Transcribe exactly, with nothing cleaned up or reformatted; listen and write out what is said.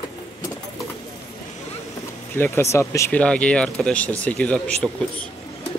Plakası altmış bir A G arkadaşlar, sekiz yüz altmış dokuz.